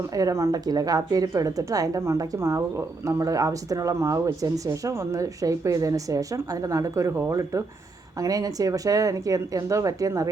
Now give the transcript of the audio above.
മണ്ടയ്ക്കില്ല കാപ്പിയരിപ്പ് എടുത്തിട്ട് അതിന്റെ മണ്ടയ്ക്ക് മാവ് നമ്മൾ ആവശ്യത്തിനുള്ള മാവ് വെച്ചതിന് ശേഷം ഒന്ന് ഷേപ്പ് ചെയ്തതിന് ശേഷം അതിന്റെ നടുക്കൊരു ഹോളിട്ടു. അങ്ങനെ ഞാൻ ചെയ്യും. പക്ഷേ എനിക്ക് എന്തോ പറ്റിയെന്നറിയില്ല.